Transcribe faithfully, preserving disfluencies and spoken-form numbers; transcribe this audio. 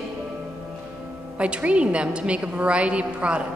By training them to make a variety of products.